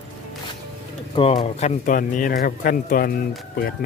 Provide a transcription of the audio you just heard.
ก็ขั้นตอนนี้นะครับ ขั้นตอนเปิด